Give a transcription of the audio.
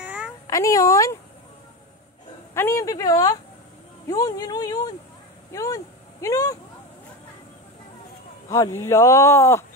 Ano yun? Ano yun, bebe, oh? Yun, yun, oh, yun. Yun, yun, oh. Hala!